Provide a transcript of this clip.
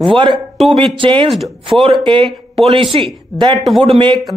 Were to be changed for a policy that would make